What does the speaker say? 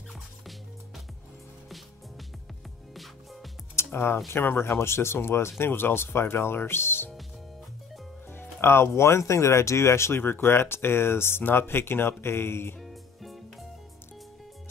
Can't remember how much this one was. I think it was also $5. One thing that I do actually regret is not picking up a